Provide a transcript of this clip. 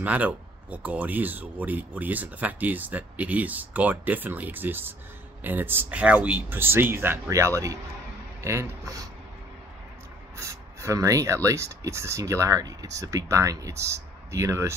Matter what God is or what he isn't. The fact is that it is. God definitely exists, and it's how we perceive that reality. And for me, at least, it's the singularity. It's the Big Bang. It's the universe.